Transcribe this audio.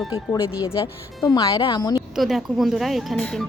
ওকে করে দিয়ে যায়। তো মায়েরা এমনই। তো দেখো বন্ধুরা, এখানে কিন্তু।